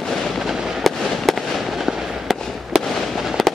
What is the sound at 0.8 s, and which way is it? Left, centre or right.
Fireworks, centre.